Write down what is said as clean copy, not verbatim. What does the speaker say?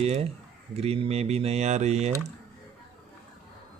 है, ग्रीन में भी नहीं आ रही है।